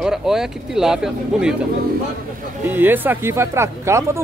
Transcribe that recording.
Agora, olha que tilápia bonita. E esse aqui vai pra capa do